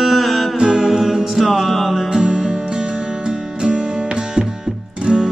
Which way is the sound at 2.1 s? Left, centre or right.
Centre.